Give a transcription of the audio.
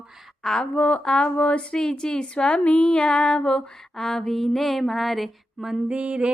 આવો આવો શ્રીજી સ્વામી આવો, આવીને મારે મંદિરે.